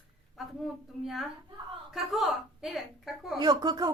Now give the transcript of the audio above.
Adını unuttum ya. Kakao. Evet, kakao. Yok, kakao.